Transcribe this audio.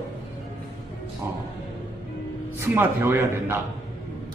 승화되어야 된다.